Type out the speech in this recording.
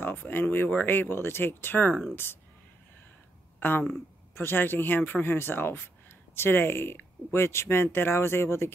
And we were able to take turns protecting him from himself today, which meant that I was able to